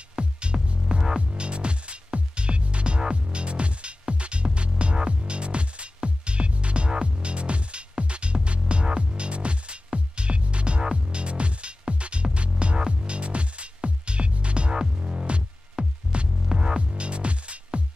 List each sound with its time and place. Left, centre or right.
0.2 s music: right